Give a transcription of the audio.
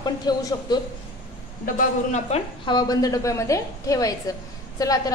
आपण ठेवू शकतो. डबा भरून आपण हवाबंद डब्यामध्ये ठेवायचं. चला तर.